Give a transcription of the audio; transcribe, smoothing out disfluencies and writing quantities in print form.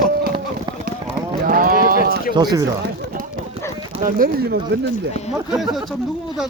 좋습니다. 나 내리지만 걷는데. 막 그래서 좀 누구보다.